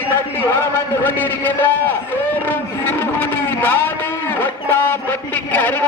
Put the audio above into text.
தட்டி வலம் வந்து கொண்டிருக்கின்ற சேரும் சிறுகுடி நாடு கொட்டாம்பட்டிக்கு.